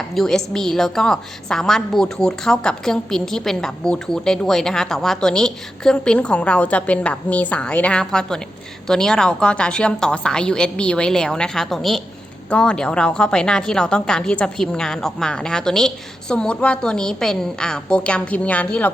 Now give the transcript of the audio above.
USB แล้วก็สามารถบลูทูธเข้ากับเครื่องปริ้นที่เป็นแบบบลูทูธได้ด้วยนะคะ แต่ว่าตัวนี้เครื่องปริ้นของเราจะเป็นแบบมีสายนะคะ เพราะตัวนี้เราก็จะเชื่อมต่อสาย USB ไว้แล้วนะคะ ตรงนี้ก็เดี๋ยวเราเข้าไปหน้าที่เราต้องการที่จะพิมพ์งานออกมานะคะ ตัวนี้สมมุติว่าตัวนี้เป็นโปรแกรมพิมพ์งานที่เรา